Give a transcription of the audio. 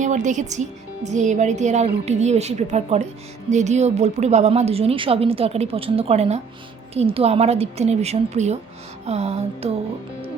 আবার দেখেছি যে এ বাড়িতে এরা রুটি দিয়ে বেশি প্রেফার করে, যদিও বোলপুরে বাবা মা দুজনেই সয়াবিনের তরকারি পছন্দ করে না, কিন্তু আমার আর দীপ্তেনের ভীষণ প্রিয়। তো।